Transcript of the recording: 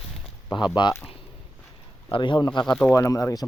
Pahaba. Arihaw, nakakatuwa naman ari isang.